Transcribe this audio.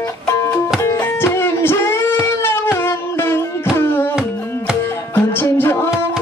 Chim si la wum ding khum, kon chim jong.